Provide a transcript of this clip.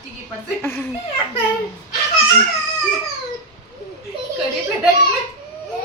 ಕಡಿ.